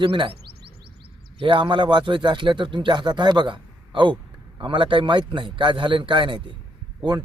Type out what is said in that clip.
जमीन आहे. हे आम्हाला वाचवायचं असलं तर तुमच्या हातात आहे बघा. अहो, आम्हाला काही माहीत नाही काय झालं आणि काय नाही ते कोण.